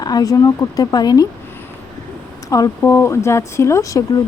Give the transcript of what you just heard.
আয়োজনও করতে পারিনি। অল্প যা ছিল সেগুলো।